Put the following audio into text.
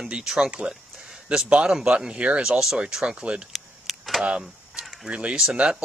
The trunk lid. This bottom button here is also a trunk lid release, and that